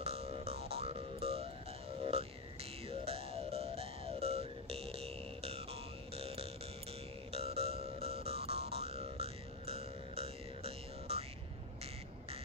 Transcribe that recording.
(no speech)